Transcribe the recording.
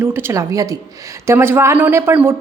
લૂંટ ચલાવી હતી. તેમજ વાહનોને પણ.